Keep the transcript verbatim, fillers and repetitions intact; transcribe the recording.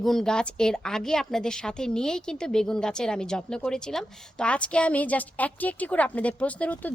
বেগুন গাছ এর আগে আপনাদের সাথে নিয়েই কিন্তু বেগুন গাছের আমি যত্ন করেছিলাম। তো আজকে আমি জাস্ট একটি একটি করে আপনাদের প্রশ্নের উত্তর।